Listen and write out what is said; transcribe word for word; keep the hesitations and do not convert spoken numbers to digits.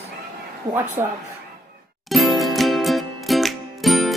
What's up?